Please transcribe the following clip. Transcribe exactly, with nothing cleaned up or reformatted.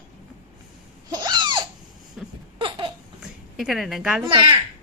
এখানে না, গালে।